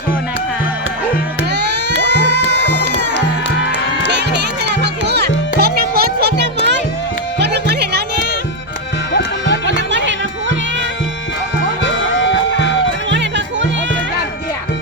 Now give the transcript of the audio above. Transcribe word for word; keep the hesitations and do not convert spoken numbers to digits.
โทษนะคะ แข็งแข็งขนาดพระครูอ่ะพบน้ำมนต์พบน้ำมนต์พบน้ำมนต์เห็นแล้วเนี่ย พบน้ำมนต์เห็นพระครูเนี่ย พบน้ำมนต์เห็นพระครูเนี่ย